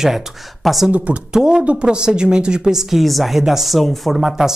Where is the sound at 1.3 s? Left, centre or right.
Centre.